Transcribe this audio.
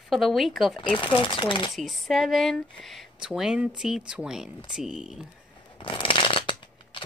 For the week of April 27, 2020.